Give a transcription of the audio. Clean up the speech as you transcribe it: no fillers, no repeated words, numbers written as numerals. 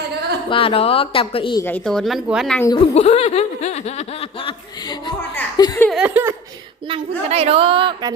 ว่าดอกจับเก้าอี้กับไอ้โตนมันกลัวนั่งอยู่กลัว นั่งพุ่นก็ได้ดอกอัน